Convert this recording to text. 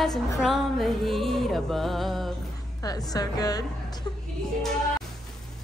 Rising from the heat above. That's so good.